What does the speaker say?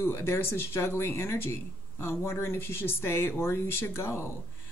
There's this juggling energy, wondering if you should stay or you should go.